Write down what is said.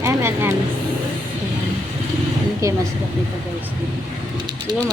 M&M's. Ayan. Ano kaya masarap nito, guys? Siguro.